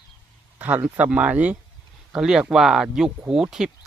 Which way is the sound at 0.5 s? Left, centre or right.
Right.